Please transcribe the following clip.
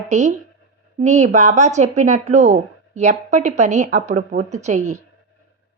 నీ బాబా చెప్పినట్లు ఎప్పటి పని అప్పుడు పూర్తి చెయ్యి.